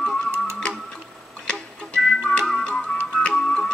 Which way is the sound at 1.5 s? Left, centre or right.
Centre.